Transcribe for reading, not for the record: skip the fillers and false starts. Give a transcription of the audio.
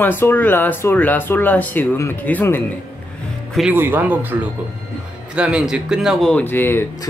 솔라 솔라 솔라시 음 계속 냈네. 그리고 이거 한번 부르고, 그 다음에 이제 끝나고 이제.